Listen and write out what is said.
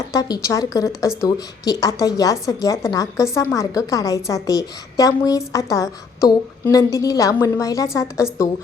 आता विचार करत असतो की आता या सगळ्यातना कसा मार्ग काढायचा ते. त्यामुळेच आता तो नंदिनीला मनवायला जात असतो.